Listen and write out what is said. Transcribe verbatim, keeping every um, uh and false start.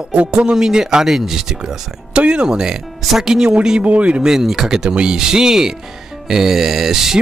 お好みでアレンジしてください。というのもね、先にオリーブオイル麺にかけてもいいし、えー、塩